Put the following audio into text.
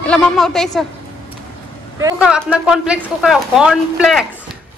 ल मम्मा उतै छ। को खाओ, अपना कॉर्नफ्लेक्स को खाओ, कॉर्नफ्लेक्स।